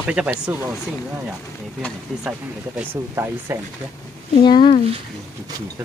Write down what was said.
Peb coj pais xuj ua xij na yom, es kuj yog niam tij Xais pheej nkawd coj pais xuj tas ib xees thiab. Yog. Chim chim kawg.